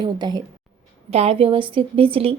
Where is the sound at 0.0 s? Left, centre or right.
Centre.